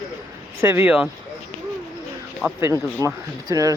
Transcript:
Seviyorsun. Aferin kızıma. Bütün.